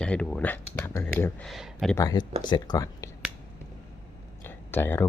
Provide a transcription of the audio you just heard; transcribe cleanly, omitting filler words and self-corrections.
จะให้ดูนะครับเดี๋ยวอธิบายให้เสร็จก่อน ใจร่ม